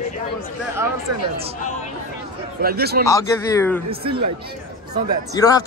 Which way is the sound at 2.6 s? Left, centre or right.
Right.